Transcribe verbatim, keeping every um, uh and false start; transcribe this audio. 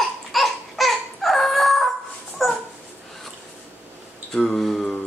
Boo.